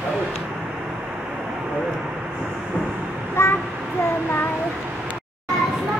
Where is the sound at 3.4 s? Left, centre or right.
Left.